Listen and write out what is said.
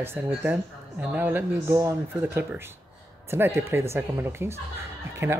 I stand with them. And now let me go on for the Clippers. Tonight they play the Sacramento Kings. I cannot